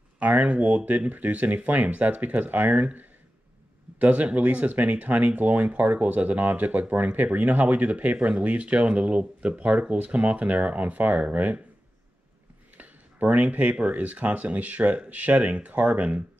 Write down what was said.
Iron wool didn't produce any flames. That's because iron doesn't release as many tiny glowing particles as an object like burning paper. You know how we do the paper and the leaves, Joe, and the particles come off and they're on fire, right? Burning paper is constantly shedding carbon.